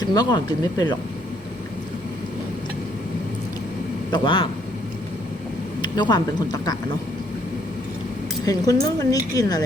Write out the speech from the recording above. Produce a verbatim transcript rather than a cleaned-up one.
เมื่อก่อนกินไม่เป็นหรอก แต่ว่า ด้วยความเป็นคนตะกะเนาะ เห็นคนนู้นคนนี้กินอะไร